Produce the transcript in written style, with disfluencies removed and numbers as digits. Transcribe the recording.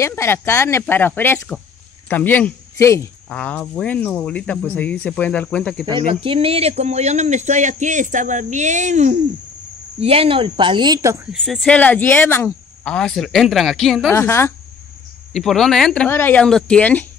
Para carne, para fresco. ¿También? Sí. Ah, bueno, abuelita, pues ahí se pueden dar cuenta que también. Pero aquí, mire, como yo no me estoy aquí, estaba bien lleno el palito, se la llevan. Ah, entran aquí entonces. Ajá. ¿Y por dónde entran? Ahora ya no tiene.